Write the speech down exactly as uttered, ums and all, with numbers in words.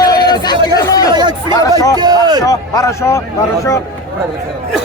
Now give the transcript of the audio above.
বারোশো, বারোশো, বারোশো।